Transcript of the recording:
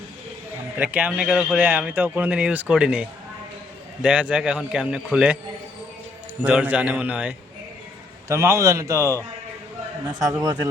এটা কেমনে করে খুলে আমি তো কোনোদিন ইউজ করিনি, দেখা যাক এখন কেমনে খুলে। জোর জানে মনে হয়, তোর মামু জানে তো। না, সাজু।